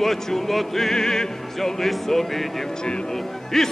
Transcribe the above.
Чулати взяли собі дівчину і.